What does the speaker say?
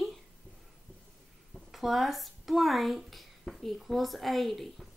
Plus blank equals 80.